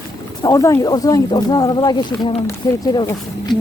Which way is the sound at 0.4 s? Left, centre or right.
Centre.